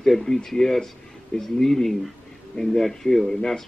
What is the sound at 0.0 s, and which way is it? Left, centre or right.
Speech, centre.